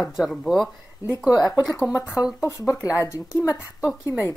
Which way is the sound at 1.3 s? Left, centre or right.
Left.